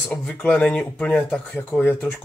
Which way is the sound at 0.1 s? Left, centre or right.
Centre.